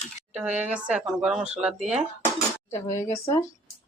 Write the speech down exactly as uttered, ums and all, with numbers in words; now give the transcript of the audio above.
এটা হয়ে গেছে, এখন গরম মশলা দিয়ে এটা হয়ে গেছে।